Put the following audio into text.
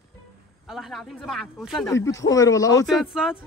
الله العظیم جەماعەت ئەوە چەندە؟ ئەی بتخۆمەرە وەڵا ئەوە چەند؟ 500.